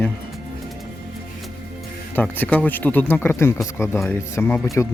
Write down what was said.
Так, цікаво, чи тут одна картинка складається. Мабуть, одна.